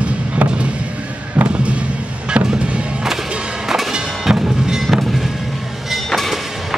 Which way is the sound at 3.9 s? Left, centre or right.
Centre.